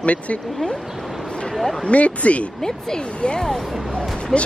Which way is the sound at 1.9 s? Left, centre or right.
Left.